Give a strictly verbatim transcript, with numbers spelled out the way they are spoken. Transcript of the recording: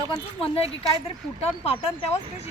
लोकांचंच म्हणणं आहे की काहीतरी फुटन फाटन तेव्हाच ते.